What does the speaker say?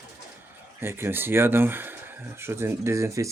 Якимсь ядом, що дезінфіцює.